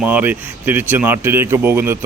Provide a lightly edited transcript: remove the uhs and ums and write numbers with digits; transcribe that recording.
മാറി തിരിച്ച് നാട്ടിലേക്ക് പോകുന്നത്.